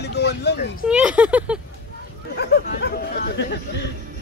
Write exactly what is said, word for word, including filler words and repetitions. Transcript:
Ligawan lang eh.